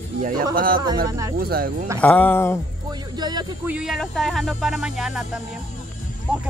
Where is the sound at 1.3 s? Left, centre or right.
Right.